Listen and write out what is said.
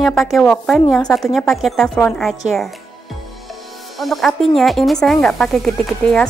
Pakai wokpan, yang satunya pakai teflon aja. Untuk apinya ini saya nggak pakai gede-gede ya,